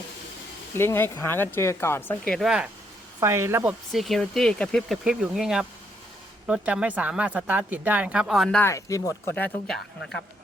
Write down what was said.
ลิงก์ให้หากันเจอก่อน สังเกตว่าไฟระบบ Security กระพริบกระพริบอยู่งี้ครับ รถจะไม่สามารถสตาร์ทติดได้นะครับ on ได้ รีโมทกดได้ทุกอย่างนะครับ